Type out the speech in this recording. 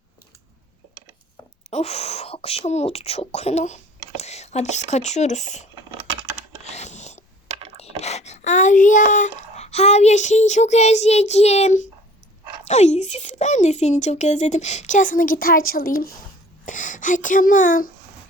Of, akşam oldu, çok fena. Hadi biz kaçıyoruz. Avya, Avya seni çok özledim. Ay Sisi, ben de seni çok özledim. Gel sana gitar çalayım. Ha tamam.